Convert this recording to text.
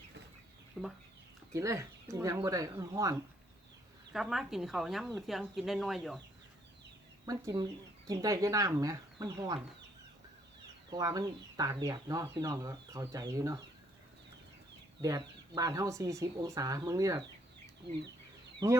กินบ่ กินเลย กินหยังบ่ได้มันฮ้อน กลับมากินข้าวยามมื้อเที่ยงกินได้น้อยเดียว มันกินได้แค่น้ำไหมมันฮ้อน เพราะว่ามันตากแดดเนาะพี่น้องก็เข้าใจอยู่เนาะแดดบ้านเฮา40 องศามึงนี่แบบเหี่ยว